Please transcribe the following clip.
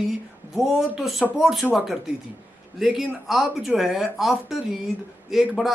वो तो सपोर्ट्स हुआ करती थी, लेकिन अब जो है आफ्टर ईद एक बड़ा।